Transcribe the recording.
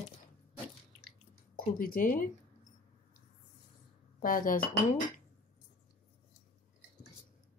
کوبیدیم. بعد از اون.